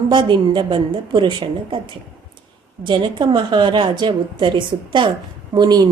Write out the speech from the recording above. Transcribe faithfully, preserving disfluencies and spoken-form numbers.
ಕಂಬದಿಂದ ಬಂದ ಪುರುಷನ ಕಥೆ. ಜನಕ ಮಹಾರಾಜ ಉತ್ತರಿಸುತ್ತಾ, ಮುನೀಂದ್ರ.